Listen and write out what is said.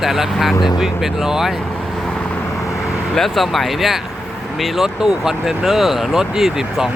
แต่ละคันเนี่ยวิ่งเป็นร้อย แล้วสมัยเนี้ยมีรถตู้คอนเทนเนอร์รถ 22